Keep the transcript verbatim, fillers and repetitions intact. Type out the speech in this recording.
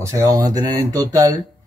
O sea, vamos a tener en total.